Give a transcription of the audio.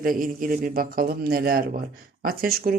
İlgili bir bakalım neler var. Ateş grubu.